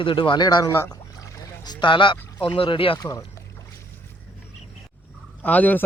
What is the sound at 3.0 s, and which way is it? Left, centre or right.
Speech, left.